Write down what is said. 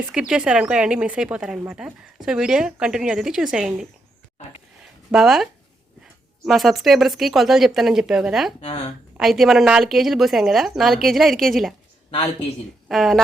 Skip చేశారనుకోండి miss అయిపోతారనమాట. So video continue అవుతుంది, చూసేయండి. బావా, మా సబ్స్క్రైబర్స్కి కొలతలు చెప్తానని చెప్పావు కదా, అయితే మనం 4 కేజీలు పోసాం కదా, 4 కేజీలా 5 కేజీలా? 4 కేజీలు.